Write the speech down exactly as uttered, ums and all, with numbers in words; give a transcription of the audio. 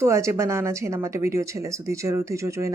આજે બનાવવાના છે, એના માટે વિડીયો છેલ્લે સુધી જરૂરથી જોજો. એના.